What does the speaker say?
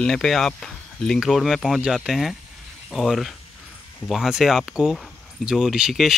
चलने पे आप लिंक रोड में पहुंच जाते हैं और वहाँ से आपको जो ऋषिकेश।